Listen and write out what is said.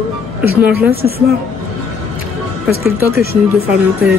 Je mange là ce soir. Parce que le temps que je finis de faire le montage.